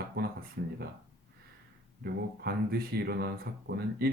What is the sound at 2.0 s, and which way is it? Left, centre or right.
Speech, right.